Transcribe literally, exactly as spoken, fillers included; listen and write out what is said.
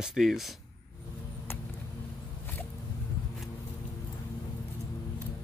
These.